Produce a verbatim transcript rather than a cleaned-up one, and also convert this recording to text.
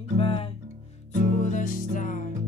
Back to the start.